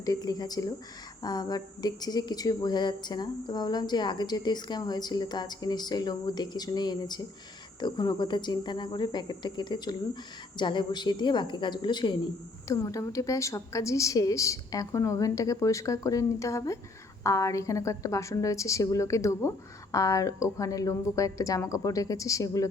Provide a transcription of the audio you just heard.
Date লেখা ছিল, but দেখছি যে কিছুই বোঝা যাচ্ছে না। তো ভাবলাম যে আগে যেহেতু স্ক্যাম হয়েছিল, তো আজকে নিশ্চয়ই লম্বু দেখে শুনেই এনেছে। তো কোনো কথা চিন্তা না করে প্যাকেটটা কেটে চলুন জালে বসিয়ে দিয়ে বাকি কাজগুলো সেরে নিই। তো মোটামুটি প্রায় সব কাজই শেষ। এখন ওভেনটাকে পরিষ্কার করে নিতে হবে। আর এখানে কয়েকটা বাসন রয়েছে সেগুলোকে ধোবো। আর ওখানে লম্বু কয়েকটা জামা কাপড় রেখেছে সেগুলো।